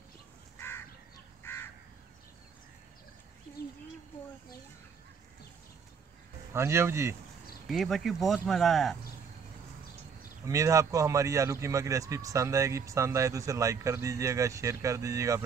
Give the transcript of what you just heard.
हाँ जी अबू जी। ये बच्ची बहुत मज़ा आया। उम्मीद है आपको हमारी आलू कीमा की रेसिपी पसंद आएगी। पसंद आए तो इसे लाइक कर दीजिएगा, शेयर कर दीजिएगा।